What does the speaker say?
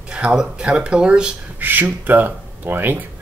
Caterpillars shoot the blank.